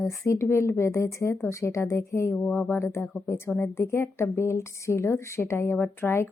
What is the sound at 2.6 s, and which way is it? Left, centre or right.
Speech, left.